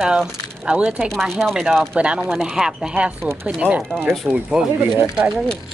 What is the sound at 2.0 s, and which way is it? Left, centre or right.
Speech, right.